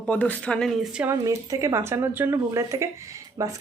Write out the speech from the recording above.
পদস্থানে নিয়ে এসেছি। আমার মেয়ের থেকে বাঁচানোর জন্য, বুবলার থেকে।